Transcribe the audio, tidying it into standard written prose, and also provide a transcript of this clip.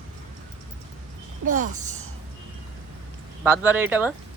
ব্যাস। ভাত বাড়ে এটা মা।